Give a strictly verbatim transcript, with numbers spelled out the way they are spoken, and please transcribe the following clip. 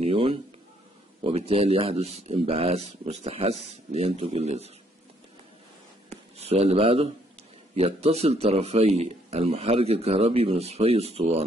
نيون، وبالتالي يحدث انبعاث مستحث لينتج الليزر. السؤال اللي بعده: يتصل طرفي المحرك الكهربي بنصفي اسطوانة.